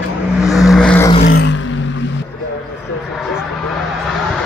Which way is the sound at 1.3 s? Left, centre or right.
Left.